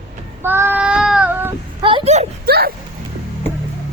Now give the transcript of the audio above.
Hayır, dur.